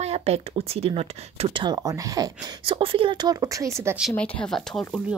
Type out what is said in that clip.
Begged Tshidi not to tell on her. So uFikile told Tracy that she might have told Ulio.